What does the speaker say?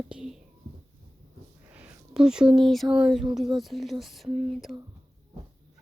무슨 이상한 소리가 들렸습니다.